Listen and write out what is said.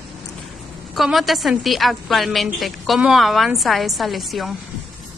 ¿Cómo te sentís actualmente? ¿Cómo avanza esa lesión?